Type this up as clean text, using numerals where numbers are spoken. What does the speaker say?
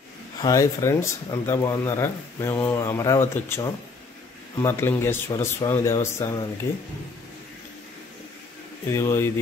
Hi friends, అంతా బాగున్నారా? మేము అమరావతి వచ్చాం, అమరలింగేశ్వర స్వామి దేవస్థానానికి. ఇది.